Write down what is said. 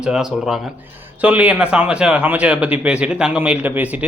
சொல்கிறாங்க. சொல்லி என்ன சமைச்சதை பற்றி பேசிட்டு தங்கமயில்கிட்ட பேசிட்டு.